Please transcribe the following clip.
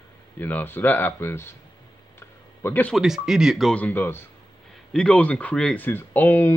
You know, so that happens. But guess what this idiot goes and does? He goes and creates his own